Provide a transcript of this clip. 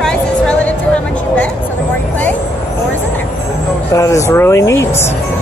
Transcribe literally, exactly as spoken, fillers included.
Price is relative to how much you bet, so the more you play, more is in there. That is really neat.